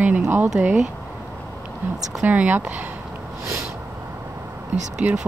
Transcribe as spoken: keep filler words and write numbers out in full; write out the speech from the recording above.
Raining all day. Now it's clearing up. These beautiful.